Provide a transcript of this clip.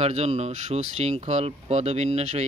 জন্য সুশৃঙ্খল পদবিন্যাসই।